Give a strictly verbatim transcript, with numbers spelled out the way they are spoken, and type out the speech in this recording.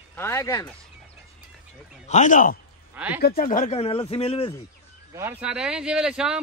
हाँ कहना। हाँ दा कच्चा घर का ना लस्सी मिलवे सी। घर सारे हैं जे वेले शाम।